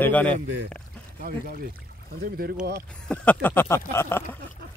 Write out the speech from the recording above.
가네. 까비 까비. 한샘이 데리고 와.